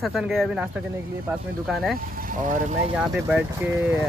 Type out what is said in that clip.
हसन गए अभी नाश्ता करने के लिए, पास में दुकान है, और मैं यहाँ पे बैठ के।